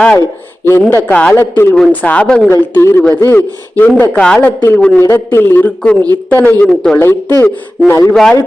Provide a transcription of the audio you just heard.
எந்த காலத்தில் உன் சாபங்கள் தீருவது? எந்த காலத்தில் உன்னிடத்தில் இருக்கும் இத்தனையும் தொலைத்து நல்வாழ்க்கை.